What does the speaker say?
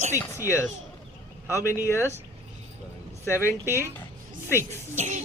Years. How many years? 76.